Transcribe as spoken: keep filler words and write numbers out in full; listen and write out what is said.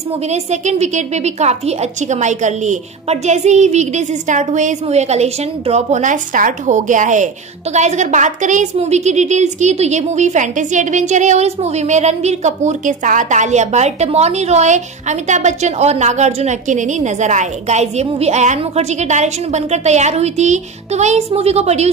इस मूवी ने second weekend पे भी काफी अच्छी कमाई कर ली, पर जैसे ही वीकडेज स्टार्ट हुए इस मूवी का कलेक्शन ड्रॉप होना स्टार्ट हो गया है। तो गाइस अगर बात करें इस मूवी की डिटेल्स की तो ये movie fantasy adventure है और इस मूवी में रणबीर कपूर के साथ आलिया भट्ट, मौनी रॉय, अमिताभ बच्चन और नागार्जुन अक्किनेनी नजर आए। गाइस ये मूवी अयान मुखर्जी के डायरेक्शन में बनकर तैयार हुई थी। तो वहीं इस मूवी को प्रोड्यूस